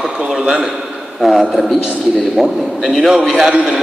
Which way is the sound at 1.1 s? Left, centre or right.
Centre.